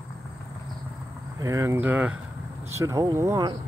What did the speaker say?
And it should hold a lot.